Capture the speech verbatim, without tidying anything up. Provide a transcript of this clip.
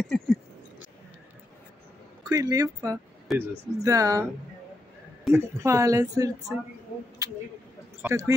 Kako je lepa. Sviđa se. Da. Hvala, srce. Kako je.